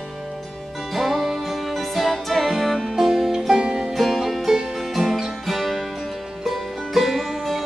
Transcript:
Warm September, cool.